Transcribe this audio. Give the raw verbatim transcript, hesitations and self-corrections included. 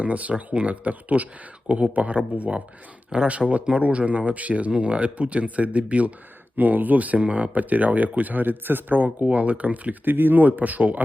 Наш рахунок, та хто ж кого пограбував? Раша отморожена вообще, ну, а Путін цей дебіл, ну, зовсім е, потеряв якусь, говорить, це спровокували конфлікт. І війною пішов. А.